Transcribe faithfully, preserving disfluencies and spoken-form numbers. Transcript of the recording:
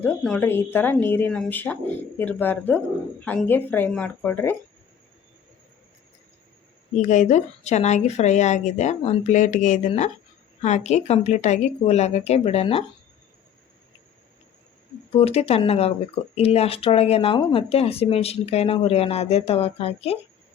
ನೋಡಿರಿ, ಈ ಥರ ನೀರಿನ ಅಂಶ ಇರಬಾರ್ದು, ಹಾಗೆ ಫ್ರೈ ಮಾಡಿಕೊಳ್ರಿ. ಈಗ ಇದು ಚೆನ್ನಾಗಿ ಫ್ರೈ ಆಗಿದೆ. ಒಂದು ಪ್ಲೇಟ್ಗೆ ಇದನ್ನು ಹಾಕಿ ಕಂಪ್ಲೀಟಾಗಿ ಕೂಲ್ ಆಗೋಕ್ಕೆ ಬಿಡೋಣ. ಪೂರ್ತಿ ತಣ್ಣಗಾಗಬೇಕು. ಇಲ್ಲಿ ಅಷ್ಟರೊಳಗೆ ನಾವು ಮತ್ತೆ ಹಸಿಮೆಣ್ಸಿನ್ಕಾಯಿನ ಹುರಿಯೋಣ ಅದೇ ತವಕ್ಕೆ ಹಾಕಿ.